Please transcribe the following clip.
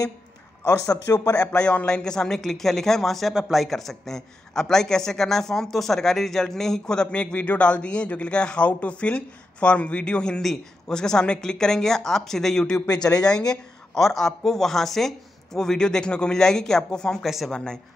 और सबसे ऊपर अप्लाई ऑनलाइन के सामने क्लिक किया लिखा है, वहाँ से आप अप्लाई कर सकते हैं। अप्लाई कैसे करना है फॉर्म, तो सरकारी रिजल्ट ने ही खुद अपनी एक वीडियो डाल दी है जो कि लिखा है how to fill form video Hindi. उसके सामने क्लिक करेंगे आप सीधे यूट्यूब पे चले जाएंगे और आपको वहाँ से वो वीडियो देखने को मिल जाएगी कि आपको फॉर्म कैसे भरना है।